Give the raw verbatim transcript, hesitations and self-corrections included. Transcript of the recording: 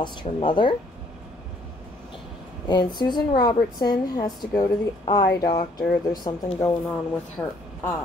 Lost her mother. And Susan Robertson has to go to the eye doctor. There's something going on with her eye.